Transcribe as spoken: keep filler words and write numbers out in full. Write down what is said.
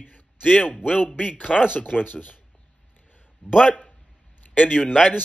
There will be consequences. But in the United